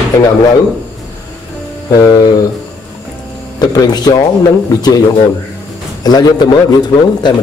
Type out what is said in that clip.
ហើយងៅងៅទឹកប្រេងខ្យងនិងប៊ីចេងបងប្អូន។ ឥឡូវយើងទៅមើលរបៀបធ្វើតែ។